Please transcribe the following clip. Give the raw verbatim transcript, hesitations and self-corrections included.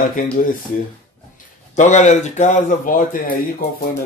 Quer endurecer. Então, galera de casa, votem aí qual foi a melhor.